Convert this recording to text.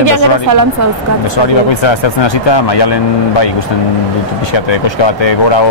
Ja gero zalantza dauzkat. Bertsolari bakoitza aztertzen hasita, Maialen bai ikusten dut pixkat koxka bat gorago.